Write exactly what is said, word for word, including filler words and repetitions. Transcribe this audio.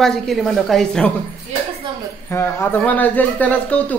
भाजी केली म्हणलं काहीच राहू. एकच नंबर. हा, आता म्हणा ज्याची त्यालाच कौतुक.